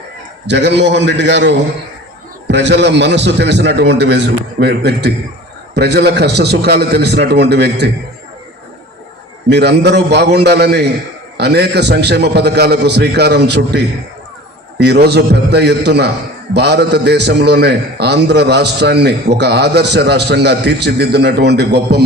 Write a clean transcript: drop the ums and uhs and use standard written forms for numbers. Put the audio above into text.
జగన్మోహన్ రెడ్డి గారు ప్రజల మనసు తెలిసినటువంటి వ్యక్తి, ప్రజల కష్ట సుఖాలు తెలిసినటువంటి వ్యక్తి. మీరందరూ బాగుండాలని అనేక సంక్షేమ పథకాలకు శ్రీకారం చుట్టి ఈరోజు పెద్ద ఎత్తున భారతదేశంలోనే ఆంధ్ర రాష్ట్రాన్ని ఒక ఆదర్శ రాష్ట్రంగా తీర్చిదిద్దినటువంటి గొప్ప.